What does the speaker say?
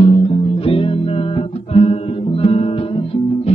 When I find my